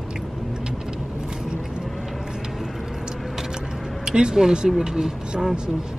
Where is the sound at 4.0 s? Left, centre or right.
Right.